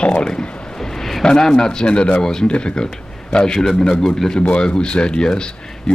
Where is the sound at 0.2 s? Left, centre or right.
Centre.